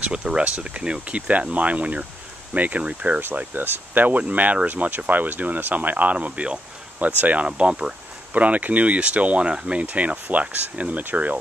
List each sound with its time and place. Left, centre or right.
0.0 s speech: centre
3.3 s speech: right
7.4 s speech: right
8.4 s speech: right
9.8 s speech: right